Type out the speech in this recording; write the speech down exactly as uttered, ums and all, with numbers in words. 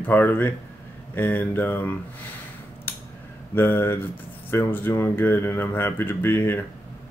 Part of it, and um, the, the film's doing good, and I'm happy to be here.